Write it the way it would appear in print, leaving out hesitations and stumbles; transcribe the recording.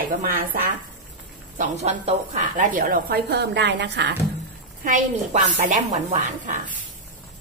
ประมาณสัก2 ช้อนโต๊ะค่ะ แล้วเดี๋ยวเราค่อยเพิ่มได้นะคะ ให้มีความปลาแรมหวานๆค่ะ